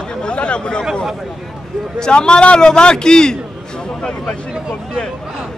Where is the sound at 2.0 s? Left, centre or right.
Left.